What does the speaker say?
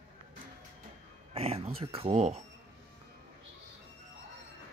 Man, those are cool.